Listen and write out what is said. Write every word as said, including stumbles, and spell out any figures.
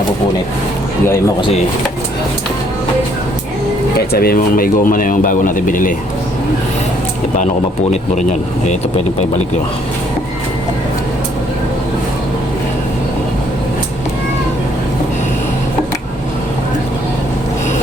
Napupunit. Gawin mo kasi kahit sabihin mo may goma na yung bago natin binili. Eh, paano kung mapunit mo rin yun? Eh, ito pwedeng pa ibalik yun.